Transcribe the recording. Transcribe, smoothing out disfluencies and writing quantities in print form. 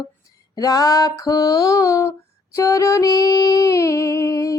রাখো চরণে।